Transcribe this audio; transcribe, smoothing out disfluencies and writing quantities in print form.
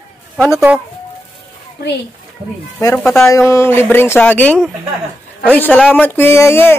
Ano to? Free. Meron pa tayong libreng saging. Uy, salamat Kuya Yeye.